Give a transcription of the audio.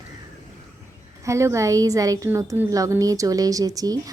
Hello guys, আর একটু নতুন blog নিয়ে চলে এসেছি।